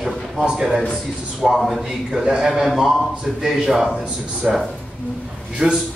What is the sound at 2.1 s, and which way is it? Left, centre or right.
Speech, centre.